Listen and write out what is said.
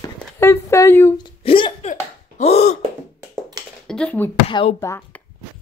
I failed. It just repel back.